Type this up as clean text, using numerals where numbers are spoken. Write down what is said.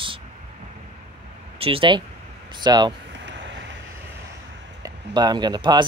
Tuesday. So, but I'm going to pause.